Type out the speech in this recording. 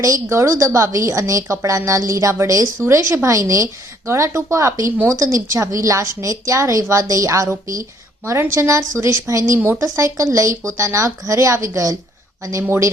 ગળું દબાવી અને કપડાના લીરા વડે સુરેશભાઈને ગળાટૂપો આપી મોત નિપજાવી લાશને ત્યાં રહેવા દઈ આરોપી મરણ જનાર સુરેશભાઈની મોટરસાયકલ લઈ પોતાના ઘરે આવી ગયેલ અને મોડી.